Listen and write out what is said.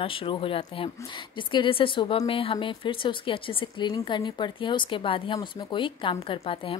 शुरू हो जाते हैं, जिसकी वजह से सुबह में हमें फिर से उसकी अच्छे से क्लीनिंग करनी पड़ती है, उसके बाद ही हम उसमें कोई काम कर पाते हैं।